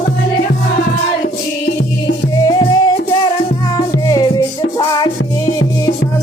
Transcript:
बलिहार जी। तेरे चरणां दे विच साडी।